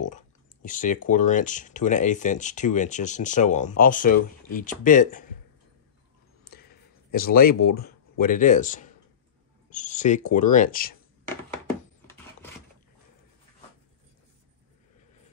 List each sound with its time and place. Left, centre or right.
0.0 s speech: left
6.4 s a sound: left
9.7 s speech: left